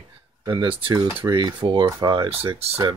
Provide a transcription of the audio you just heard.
Then there's 2, 3, 4, 5, 6, 7.